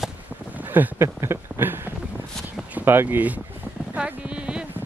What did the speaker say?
Pagi. Pagi.